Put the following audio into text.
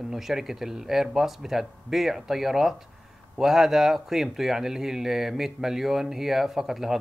انه شركة الايرباص بدها تبيع طيارات، وهذا قيمته يعني اللي هي ال 100 مليون هي فقط لهذا.